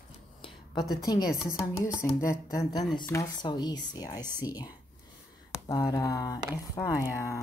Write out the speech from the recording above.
But the thing is, since I'm using that, then it's not so easy, I see. But if I